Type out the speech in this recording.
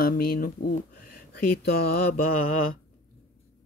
منه خطابا.